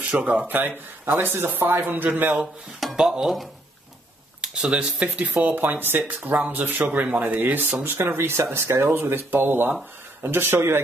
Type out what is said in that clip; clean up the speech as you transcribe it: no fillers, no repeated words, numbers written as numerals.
Sugar, okay? Now this is a 500ml bottle, so there's 54.6 grams of sugar in one of these. So I'm just going to reset the scales with this bowl on and just show you.